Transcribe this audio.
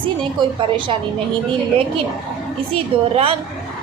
ने कोई परेशानी नहीं दी, लेकिन इसी दौरान।